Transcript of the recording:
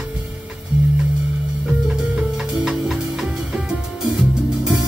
(no speech)